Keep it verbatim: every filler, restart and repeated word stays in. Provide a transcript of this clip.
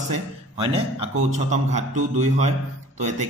আছে, হয়নে? আকৌ উচ্চতম ঘাতটো দুই হয়। তো এতে।